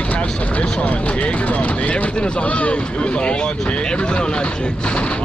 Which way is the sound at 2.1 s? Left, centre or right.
Left.